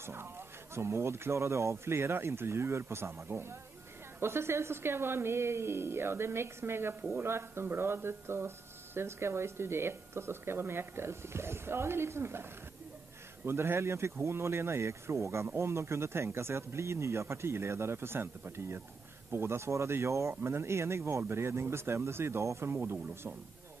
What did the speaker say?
Så Maud klarade av flera intervjuer på samma gång. Och så sen så ska jag vara med i, ja, det är Mix Megapol och Aftonbladet och sen ska jag vara i Studio 1 och så ska jag vara med i Aktuellt ikväll. Ja, det är lite sånt där. Under helgen fick hon och Lena Ek frågan om de kunde tänka sig att bli nya partiledare för Centerpartiet. Båda svarade ja, men en enig valberedning bestämde sig idag för Maud Olofsson.